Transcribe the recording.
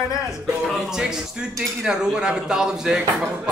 Mayonaise. Bro, die chicks stuurt tikkie naar Roel en hij betaalt hem zeker. Maar.